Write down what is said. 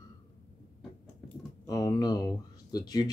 Oh no, did you